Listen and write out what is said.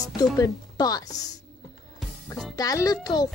Stupid bus. 'Cause that little